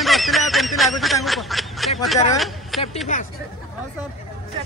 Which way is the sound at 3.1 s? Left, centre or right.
Left.